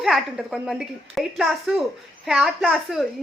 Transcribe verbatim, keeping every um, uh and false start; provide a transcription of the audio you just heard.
Fat ఉంటుంది కొంతమందికి. Weight loss, fat loss.